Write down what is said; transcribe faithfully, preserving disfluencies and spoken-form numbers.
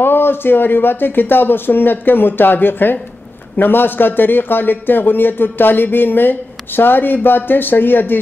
बहुत सी और बातें किताब और सुन्नत के मुताबिक हैं। नमाज का तरीक़ा लिखते हैं गुनियतुत तालिबीन में, सारी बातें सही हदीस।